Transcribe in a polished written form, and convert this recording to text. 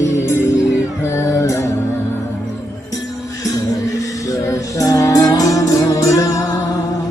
শস্য শ্যামলা।